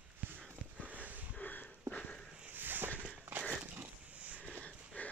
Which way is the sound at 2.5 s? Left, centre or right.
Right.